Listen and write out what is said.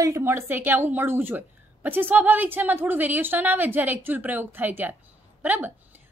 મળશે કે આવું મળવું જોઈએ. પછી સ્વાભાવિક છે, એમાં થોડું વેરિએશન આવે જ્યારે એકચ્યુઅલ પ્રયોગ થાય ત્યારે, બરાબર?